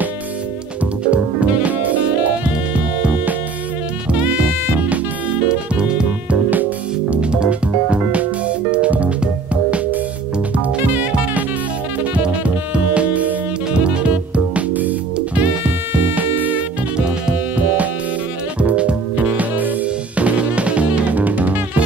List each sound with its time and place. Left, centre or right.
1.0 s music: right
5.5 s music: right
7.1 s music: right
10.9 s saxophone: right
12.1 s music: right
14.7 s music: right
15.1 s music: right
16.2 s music: right
18.6 s music: right
19.2 s music: right
20.2 s music: right